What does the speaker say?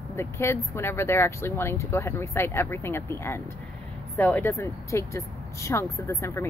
the kids whenever they're actually wanting to go ahead and recite everything at the end. So it doesn't take just chunks of this information.